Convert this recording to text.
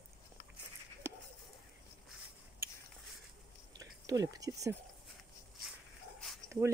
То ли птицы, то ли.